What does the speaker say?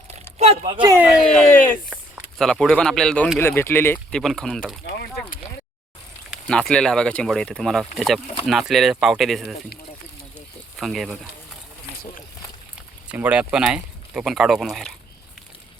25. चला, पुढे पण आपल्याला दोन बिलं भेटलेली आहेत, ती पण खणून टाकू. नाचलेला आहे बघा चिंबोडे इथे, तुम्हाला त्याच्या नाचलेल्या पावट्या दिसत असेल. फंगे आहे बघा, चिंबोडे यात पण आहे, तो पण काढू आपण बाहेर.